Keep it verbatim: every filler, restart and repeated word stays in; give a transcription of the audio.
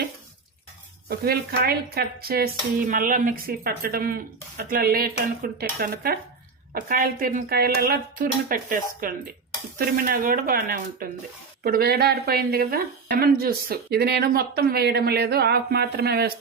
ఒకవేళ కాయలు కట్ చేసి మళ్ళీ మిక్సీ పట్టడం అట్లా లేట్ అనుకుంటే కనుక ఆ కాయలు తిరిగిన కాయలల్లా తురిమి పెట్టేసుకోండి. తురిమినా కూడా బాగానే ఉంటుంది. ఇప్పుడు వేడారిపోయింది కదా, లెమన్ జ్యూస్. ఇది నేను మొత్తం వేయడం లేదు, హాఫ్ మాత్రమే వేస్తాను.